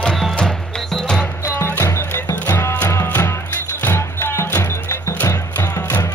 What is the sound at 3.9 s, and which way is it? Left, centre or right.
Music, left.